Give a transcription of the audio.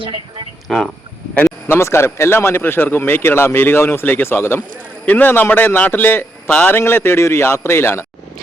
ആ. നമസ്കാരം, എല്ലാ മാന്യപ്രേക്ഷകർക്കും മേ കേരള മേലുകാവ് ന്യൂസിലേക്ക് സ്വാഗതം. ഇന്ന് നമ്മുടെ നാട്ടിലെ താരങ്ങളെ തേടിയൊരു യാത്രയിലാണ്.